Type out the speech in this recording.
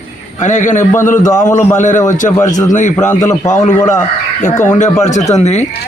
అనేక ఇబ్బందులు, దోమలు, మలేరియా వచ్చే పరిస్థితి ఉంది. ఈ ప్రాంతంలో పాములు కూడా ఎక్కువ ఉండే పరిస్థితి ఉంది.